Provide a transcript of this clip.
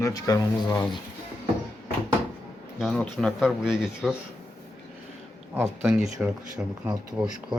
Bunları çıkarmamız lazım. Yani o tırnaklar buraya geçiyor. Alttan geçiyor arkadaşlar. Bakın, altta boşluk var.